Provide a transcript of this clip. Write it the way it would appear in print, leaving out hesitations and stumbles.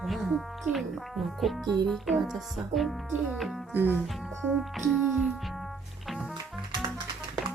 코끼리. 응, 코끼리 맞았어. 코끼리. 응. 고기.